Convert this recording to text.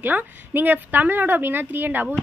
நீங்கள் தமிழ்நாடு அப்படின்னா 3 and above.